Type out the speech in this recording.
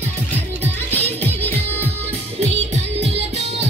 పరుగా తీసివిరా నీ కన్నులతో.